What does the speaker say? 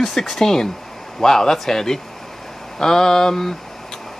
216. Wow, that's handy.